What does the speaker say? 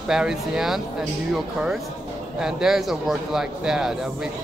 Parisian and New Yorkers, and there's a word like that. We